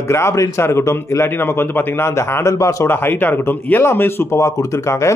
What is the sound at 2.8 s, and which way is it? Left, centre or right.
A man's voice, left.